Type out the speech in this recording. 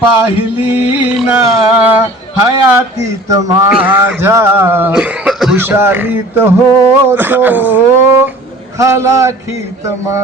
पाहिली ना हयातीत माझ्या, खुशालीत होतो हलाखीत.